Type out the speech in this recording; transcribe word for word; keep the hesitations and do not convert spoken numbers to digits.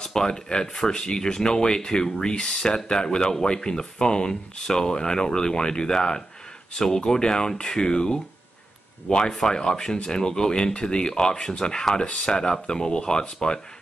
Hotspot at first, you, there's no way to reset that without wiping the phone, so, and I don't really want to do that. So we'll go down to Wi-Fi options and we'll go into the options on how to set up the mobile hotspot.